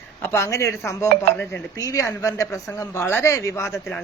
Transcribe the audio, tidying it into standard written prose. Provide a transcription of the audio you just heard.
അപ്പൊ അങ്ങനെ ഒരു സംഭവം പറഞ്ഞിട്ടുണ്ട്. PV അൻവറിന്റെ പ്രസംഗം വളരെ വിവാദത്തിലാണ്.